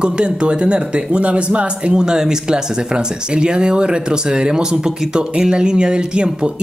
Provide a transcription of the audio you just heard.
Contento de tenerte una vez más en una de mis clases de francés. El día de hoy retrocederemos un poquito en la línea del tiempo.